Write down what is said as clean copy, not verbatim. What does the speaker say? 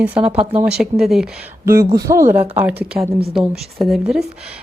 İnsana patlama şeklinde değil, duygusal olarak artık kendimizi dolmuş hissedebiliriz.